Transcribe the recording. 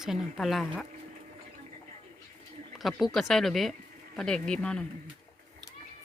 ใส่น้ำปลาร้า กระปุกก็ใส่เลยเบ๊ะปลาแดกดิบมาหน่อย